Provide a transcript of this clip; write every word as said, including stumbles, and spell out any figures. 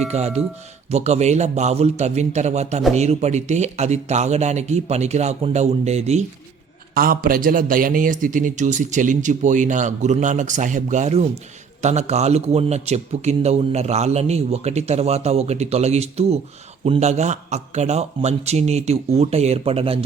కాదు. ఒకవేళ బావులు తవ్విన తర్వాత నీరు పడితే అది తాగడానికి పనికి రాకుండా ఉండేది. ఆ ప్రజల దయనీయ స్థితిని చూసి చలించిపోయిన గురునానక్ సాహెబ్ గారు తన కాలుకు ఉన్న చెప్పు కింద ఉన్న రాళ్ళని ఒకటి తర్వాత ఒకటి తొలగిస్తూ ఉండగా అక్కడ మంచినీటి ఊట ఏర్పడడం.